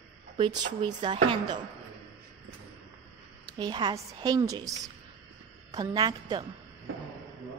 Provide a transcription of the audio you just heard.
Which with a handle. It has hinges. Connect them.